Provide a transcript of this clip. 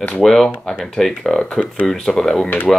as well. I can take cooked food and stuff like that with me as well.